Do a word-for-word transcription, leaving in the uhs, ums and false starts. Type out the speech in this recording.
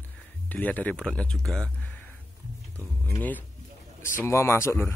Dilihat dari perutnya juga. Tuh, ini semua masuk lur.